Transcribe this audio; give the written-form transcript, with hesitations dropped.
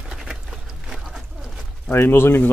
Aí, meus amigos,